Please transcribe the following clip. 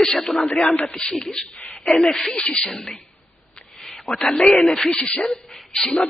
Τον Ανδρεάντα της ύλης, ενεφύσησεν, λέει. Όταν λέει ενεφύσησεν, σημαίνει.